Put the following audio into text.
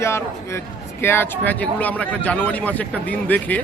আর scratch ফ্যাচ এগুলো আমরা একটা জানুয়ারি মাসে একটা দিন দেখে।